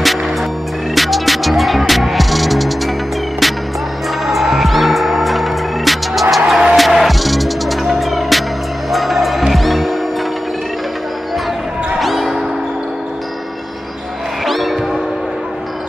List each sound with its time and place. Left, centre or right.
0.0 s music: centre
4.3 s music: centre
12.0 s music: centre
14.4 s music: centre